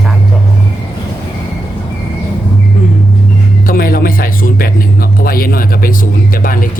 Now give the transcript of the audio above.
32 ทำไมเราไม่ใส่ 081 เนาะเพราะว่ายายน้อยก็เป็น0แต่บ้านเลขท